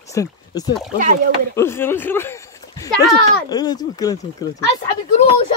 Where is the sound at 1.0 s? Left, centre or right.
Right.